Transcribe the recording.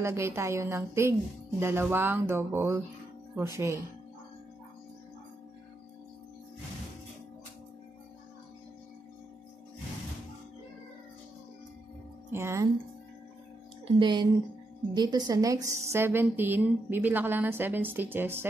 Lagay tayo ng tig dalawang double crochet. Ayan. And then, dito sa next 17, bibilang ka lang ng 7 stitches.